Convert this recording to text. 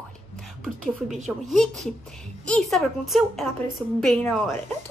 Porque eu fui beijar o Henrique e sabe o que aconteceu? Ela apareceu bem na hora. Eu não tô